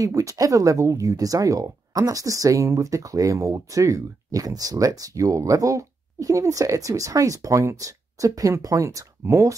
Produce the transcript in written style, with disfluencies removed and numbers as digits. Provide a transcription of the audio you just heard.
Whichever level you desire. And that's the same with the Clearmode too. You can select your level. You can even set it to its highest point to pinpoint more